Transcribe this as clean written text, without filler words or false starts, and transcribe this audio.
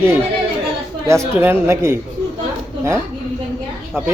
কি রেস্টুরেন্ট নাকি? হ্যাঁ।